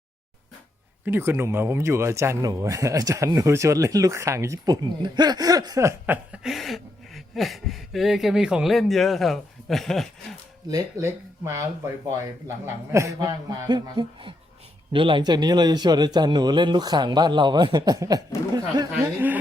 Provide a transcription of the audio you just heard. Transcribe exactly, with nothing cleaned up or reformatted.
ก็อยู่กับหนุ่มอะผมอยู่กับอาจารย์หนู อาจารย์หนูชวนเล่นลูกข่างญี่ปุ่น เอ๊ะแกมีของเล่นเยอะครับ เล็กเล็กมาบ่อยๆ หลังๆ ไม่ค่อยว่างมากันมั้ง เดี๋ยวหลังจากนี้เราจะชวนอาจารย์หนูเล่นลูกข่างบ้านเราไหม ลูกข่างไทยนี่